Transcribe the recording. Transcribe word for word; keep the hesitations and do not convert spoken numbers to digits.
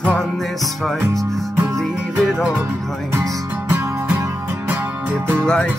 On this fight, we'll leave it all behind. Live the life.